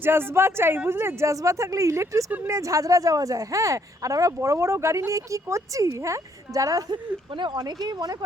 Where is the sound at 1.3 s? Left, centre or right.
Right.